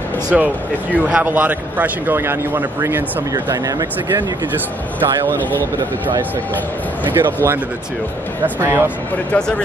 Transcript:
So if you have a lot of compression going on, you want to bring in some of your dynamics again, you can just dial in a little bit of the DryCycle and get a blend of the two. That's pretty awesome. But it does everything.